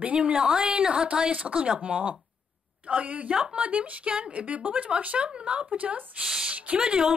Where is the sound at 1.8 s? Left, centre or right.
Right.